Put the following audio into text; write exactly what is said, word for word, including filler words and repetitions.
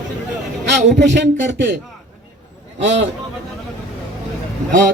हा उपोषण करते. अ, अ,